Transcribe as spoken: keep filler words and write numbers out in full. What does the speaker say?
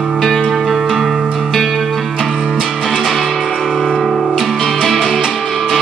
(no speech)